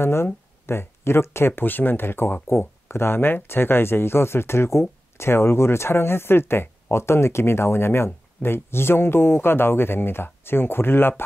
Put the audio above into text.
네, 이렇게 보시면 될 것 같고, 그 다음에 제가 이제 이것을 들고 제 얼굴을 촬영했을 때 어떤 느낌이 나오냐면, 네, 이 정도가 나오게 됩니다. 지금 고릴라.